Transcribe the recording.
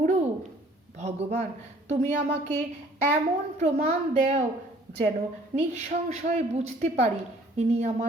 গুরু ভগবান, তুমি আমাকে এমন প্রমাণ দেও যেন নিঃসংশয়ে বুঝতে পারি ইনি আমার।